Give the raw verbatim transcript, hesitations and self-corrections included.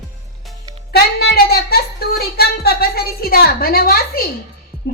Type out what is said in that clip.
ಕನ್ನಡದ ಕಸ್ತೂರಿ ಕಂಪ ಪಸರಿಸಿದ ಬನವಾಸಿ.